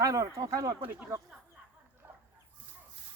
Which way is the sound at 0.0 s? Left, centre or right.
Right.